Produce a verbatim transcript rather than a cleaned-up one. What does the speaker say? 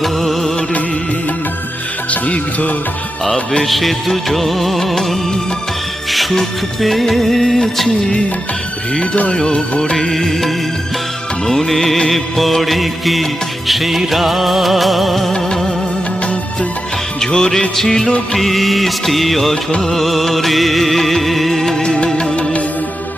স্নিগ্ধ আবেশে দুজন সুখ পেয়েছি হৃদয় ভরে। মনে পড়ে কি সেই রাত, ঝরেছিল বৃষ্টি অঝরে।